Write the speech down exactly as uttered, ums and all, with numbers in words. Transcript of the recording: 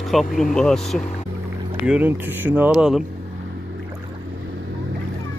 Kaplumbağası. Görüntüsünü alalım.